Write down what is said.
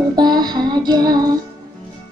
Bahagia.